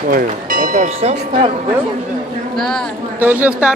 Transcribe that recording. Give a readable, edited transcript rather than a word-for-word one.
Это все старт был уже? Да. Это уже второй.